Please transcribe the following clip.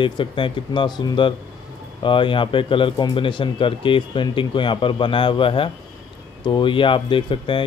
देख सकते हैं कितना सुंदर यहाँ पे कलर कॉम्बिनेशन करके इस पेंटिंग को यहाँ पर बनाया हुआ है। तो ये आप देख सकते हैं।